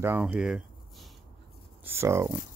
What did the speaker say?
Down here. So.